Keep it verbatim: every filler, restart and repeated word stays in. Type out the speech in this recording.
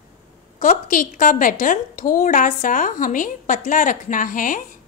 Cup cake का batter थोड़ा सा हमें पतला रखना है।